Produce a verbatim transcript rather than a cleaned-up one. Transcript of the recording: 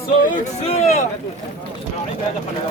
Soğuk su.